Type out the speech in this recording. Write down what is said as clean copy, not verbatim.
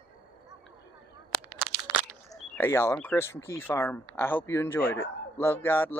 Hey y'all, I'm Chris from Key Farm. I hope you enjoyed it. Love God, love.